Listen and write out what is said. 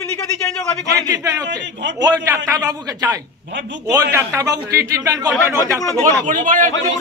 Treatment হচ্ছে? ওই ডাক্তারবাবুকে চাই। ওই ডাক্তারবাবু কি ট্রিটমেন্ট করবেন? ওই পরিবারের।